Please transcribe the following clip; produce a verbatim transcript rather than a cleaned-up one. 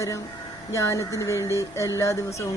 ജ്ഞാനത്തിനു വേണ്ടി എല്ലാ ദിവസവും.